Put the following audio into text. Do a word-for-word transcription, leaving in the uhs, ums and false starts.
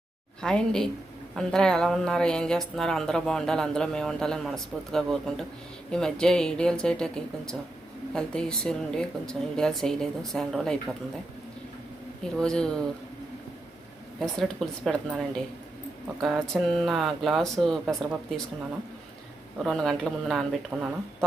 Hi అండి, అందరూ ఎలా ఉన్నారు, ఏం చేస్తున్నారు? అందరూ బాగుండాలి, అందులో మేము ఉండాలని మనస్ఫూర్తిగా కోరుకుంటూ, ఈ మధ్య వీడియోలు చేయటానికి కొంచెం హెల్త్ ఇష్యూ నుండి కొంచెం వీడియోలు చేయలేదు, చాలా రోజులు అయిపోతుంది. ఈరోజు పెసరట్టు పులుసు పెడుతున్నానండి. ఒక చిన్న గ్లాసు పెసరపప్పు తీసుకున్నాను, రెండు గంటల ముందు నానబెట్టుకున్నాను.